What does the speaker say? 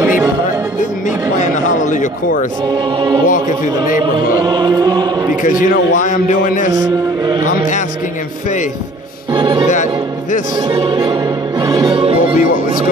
This is me playing the Hallelujah chorus, walking through the neighborhood. Because you know why I'm doing this? I'm asking in faith that this will be what was